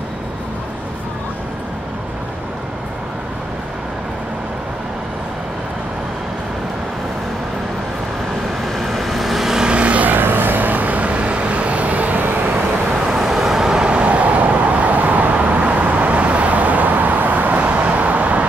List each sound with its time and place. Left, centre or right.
8.7 s vehicle: centre
9.7 s vehicle: right
10.0 s vehicle: right
12.2 s vehicle: right
13.2 s vehicle: centre; by 18.4 s right